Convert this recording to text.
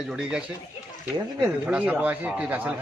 জড়িয়ে গেছে। একটি ঘোড়া সাপও আছে, একটি রাসেল।